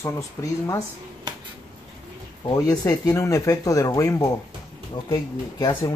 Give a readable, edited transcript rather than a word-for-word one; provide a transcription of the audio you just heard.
Son los prismas. Oye, ese tiene un efecto de rainbow, ok, que hace un